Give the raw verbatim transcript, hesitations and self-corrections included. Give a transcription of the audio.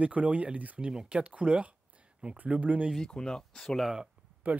Des coloris, elle est disponible en quatre couleurs. Donc le bleu navy qu'on a sur la Pulse.